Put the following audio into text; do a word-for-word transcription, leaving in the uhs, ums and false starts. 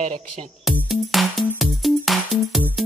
Direction.